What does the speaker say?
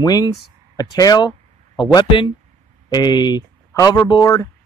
Wings, a tail, a weapon, a hoverboard.